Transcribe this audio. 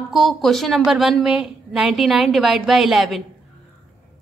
आपको question number 1 में 99 divide by 11।